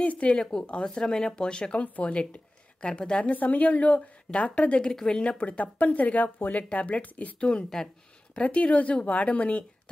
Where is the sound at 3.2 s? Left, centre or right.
Left.